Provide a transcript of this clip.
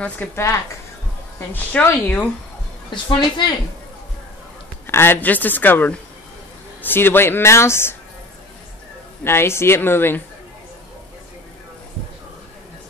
Let's get back and show you this funny thing I just discovered. See the white mouse? Now you see it moving.